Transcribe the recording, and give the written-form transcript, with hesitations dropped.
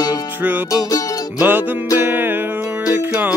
Of trouble, Mother Mary.